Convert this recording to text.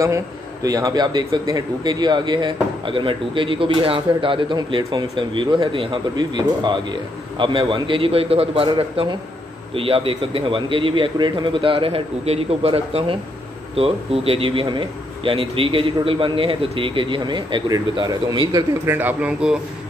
हूँ तो यहाँ पे आप देख सकते हैं 2 kg आ गया है। अगर मैं 2 kg को भी यहाँ से हटा देता हूँ, प्लेटफॉर्म इस टाइम 0 है तो यहाँ पर भी 0 आ गया है। अब मैं 1 kg को एक दफ़ा दोबारा रखता हूँ तो ये आप देख सकते हैं 1 kg भी एक्यूरेट हमें बता रहा है। 2 kg को ऊपर रखता हूँ तो 2 kg भी हमें, यानी 3 kg total बन गए हैं, तो 3 kg हमें एक्यूरेट बता रहा है। तो उम्मीद करते हैं फ्रेंड आप लोगों को।